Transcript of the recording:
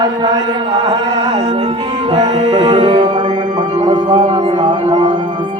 महाराज की जय. शिरोमणी मंगलस्वामी महाराज.